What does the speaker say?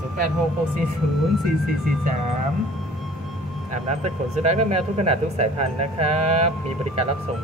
0866404443 อาบน้ำตัดขนสุนัขและแมวทุกขนาดทุกสายพันธุ์นะครับ มีบริการรับส่ง